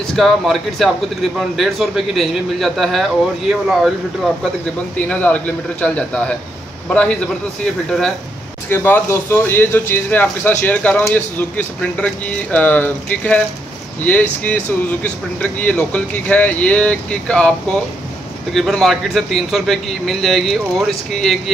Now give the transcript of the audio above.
इसका मार्केट से आपको तकरीबन 150 रुपये की रेंज में मिल जाता है और ये वाला ऑयल फिल्टर आपका तकरीबन 3000 किलोमीटर चल जाता है। बड़ा ही ज़बरदस्त ये फ़िल्टर है। इसके बाद दोस्तों ये जो चीज़ मैं आपके साथ शेयर कर रहा हूँ ये सुजुकी स्प्रिंटर की किक है। ये इसकी सुजुकी स्प्रिंटर की ये लोकल किक है। ये किक आपको तकरीबन मार्केट से 300 रुपये की मिल जाएगी और इसकी एक ये।